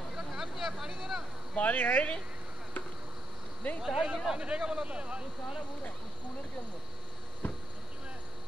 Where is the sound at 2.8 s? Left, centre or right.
Left.